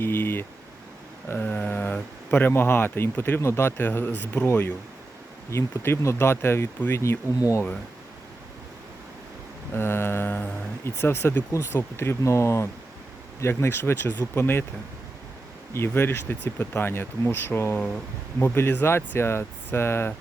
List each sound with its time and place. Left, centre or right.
0.0 s speech: left
7.3 s speech: left
9.7 s speech: left
15.7 s speech: left
17.7 s speech: centre
18.3 s speech: left